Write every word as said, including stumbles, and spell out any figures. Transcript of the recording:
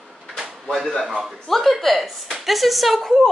When did that knock expire? Look at this. This is so cool.